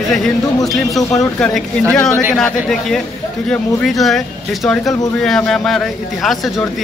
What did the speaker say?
इसे हिंदू मुस्लिम से ऊपर उठकर एक इंडियन होने के नाते देखिए, क्योंकि ये मूवी जो है हिस्टोरिकल मूवी है, हमें हमारे इतिहास से जोड़ती है।